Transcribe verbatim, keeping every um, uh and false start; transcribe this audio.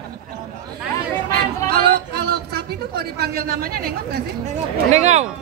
Eh, kalau kalau sapi itu kalau dipanggil namanya nengok nggak sih? Nengok.